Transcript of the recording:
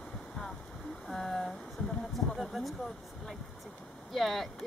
Ah. So that's called like Yeah.